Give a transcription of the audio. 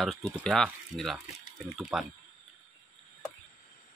Harus tutup ya. Inilah penutupan.